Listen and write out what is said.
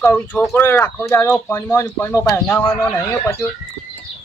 કહું, છોકરો રાખો દાડો ફોનમાં ને ફોનમાં પહેરાવાનો નહીં પછી.